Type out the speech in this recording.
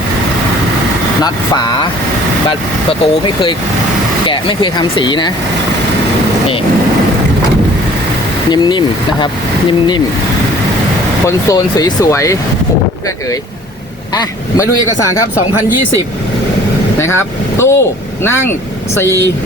น็อตฝา ประตูไม่เคย แกะไม่เคยทำสีนะ นี่ นิ่มๆนะครับ นิ่มๆคอนโซลสวยๆโอ้เพื่อนเอ๋ย อ่ะ มาดูเอกสารครับ 2020 นะครับ ตู้นั่ง 4